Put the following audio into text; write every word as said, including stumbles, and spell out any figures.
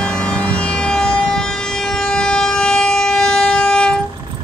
(no speech)